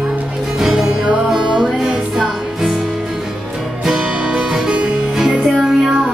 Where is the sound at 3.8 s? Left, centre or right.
Centre.